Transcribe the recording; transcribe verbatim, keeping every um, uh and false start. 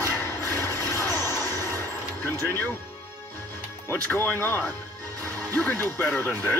Continue? What's going on? You can do better than this.